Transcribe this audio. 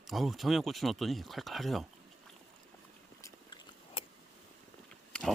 아우, 청양고추 넣었더니 칼칼해요.